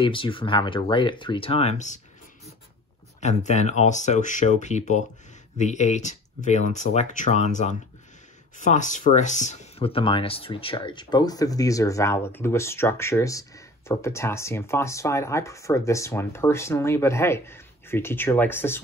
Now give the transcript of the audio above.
Saves you from having to write it 3 times. And then also show people the 8 valence electrons on phosphorus with the -3 charge. Both of these are valid Lewis structures for potassium phosphide. I prefer this one personally, but hey, if your teacher likes this